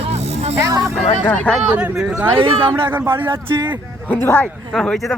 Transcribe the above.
Guys, আমরা এখন বাড়ি যাচ্ছি। বন্ধু ভাই, তোর হয়েছে তো।